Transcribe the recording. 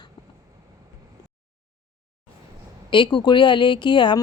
एक उकळी आली की ह्या.